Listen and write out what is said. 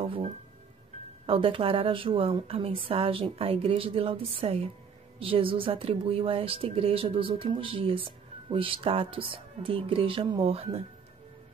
Salvou. Ao declarar a João a mensagem à igreja de Laodiceia, Jesus atribuiu a esta igreja dos últimos dias o status de igreja morna.